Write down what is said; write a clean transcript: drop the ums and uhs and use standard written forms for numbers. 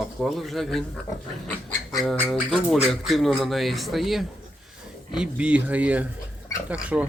Але вже він доволі активно на неї стає і бігає. Так що.